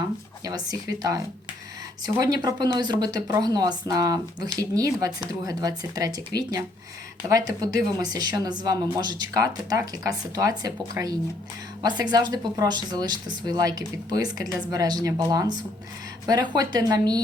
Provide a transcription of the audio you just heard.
Я вас всіх вітаю. Сьогодні пропоную зробити прогноз на вихідні 22-23 квітня. Давайте подивимося, що нас з вами може чекати, так, яка ситуація по країні. Вас, як завжди, попрошу залишити свої лайки, підписки для збереження балансу. Переходьте на мій